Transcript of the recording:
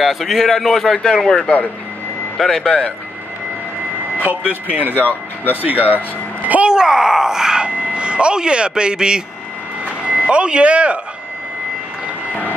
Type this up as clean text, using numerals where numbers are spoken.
Guys, so if you hear that noise right there, don't worry about it. That ain't bad. Hope this pin is out. Let's see, guys. Hoorah! Oh yeah, baby. Oh yeah.